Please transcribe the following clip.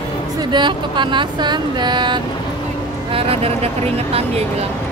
Sudah kepanasan dan rada-rada keringetan dia bilang.